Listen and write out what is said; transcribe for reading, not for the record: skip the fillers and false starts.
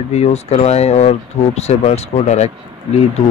भी यूज़ करवाएं और धूप से बर्ड्स को डायरेक्टली धूप।